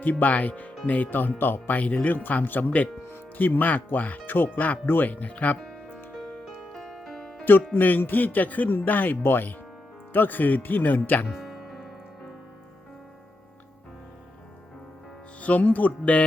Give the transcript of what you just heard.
ธิบายในตอนต่อไปในเรื่องความสำเร็จที่มากกว่าโชคลาภด้วยนะครับ จุดหนึ่งที่จะขึ้นได้บ่อย ก็คือที่เนินจันทร์ สมผุดแด